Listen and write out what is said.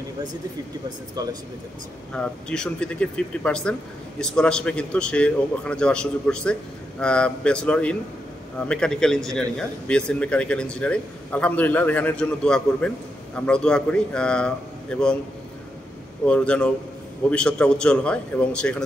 University 50% স্কলারশিপে যাচ্ছে। হ্যাঁ, tuition fee থেকে 50% স্কলারশিপে কিন্তু সে ওখানে যাওয়ার সুযোগ করছে। Bachelor in mechanical engineering, হ্যাঁ, BSc in mechanical engineering. আলহামদুলিল্লাহ, রেহানের জন্য দোয়া করবেন, আমরাও দোয়া করি এবং ওর যেন ভবিষ্যৎটা উজ্জ্বল হয় এবং সেখানে।